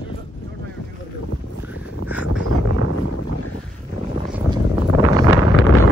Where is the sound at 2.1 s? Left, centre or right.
Centre.